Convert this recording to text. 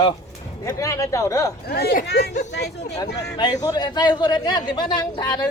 เฮ็ดงานนะเจ้าเด้อ เอ้ยงานใส่สุด ใส่สุดใส่สุดเฮ็ดงานสิมานั่งทาน.